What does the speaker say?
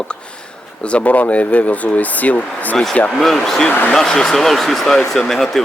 Заборони вивозу із сіл сміття. Значить, ми всі, наше село всі ставляться негативно.